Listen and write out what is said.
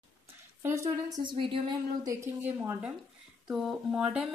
Hello students, इस video में हम लोग देखेंगे मॉडेम। तो मॉडेम।